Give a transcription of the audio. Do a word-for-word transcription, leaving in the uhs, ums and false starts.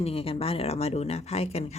ยังไงกันบ้างเดี๋ยวเรามาดูหน้าไพ่กันค่ะ